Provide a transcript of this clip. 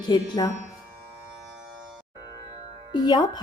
घेतला. या.